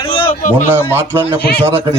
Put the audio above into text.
మొన్న మాట్లాడినప్పుడు సార్ అక్కడ.